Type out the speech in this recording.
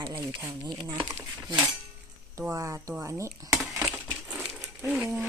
อะไรอยู่แถวนี้นะนี่ ตัวอันนี้ ดึง